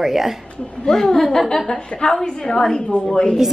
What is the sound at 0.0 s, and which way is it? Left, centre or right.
Speech, centre.